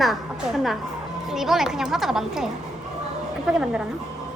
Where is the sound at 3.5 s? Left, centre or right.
Centre.